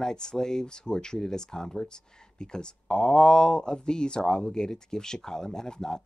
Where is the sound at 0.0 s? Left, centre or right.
Centre.